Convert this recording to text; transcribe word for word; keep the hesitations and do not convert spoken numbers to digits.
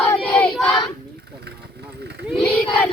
कोणतेही काम मी करणार नाही. मी.